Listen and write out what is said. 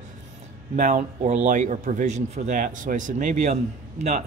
mount or light or provision for that. So I said, maybe I'm not